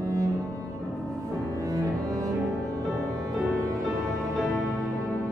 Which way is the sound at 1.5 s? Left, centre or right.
Right.